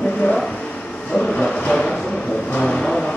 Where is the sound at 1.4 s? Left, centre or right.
Centre.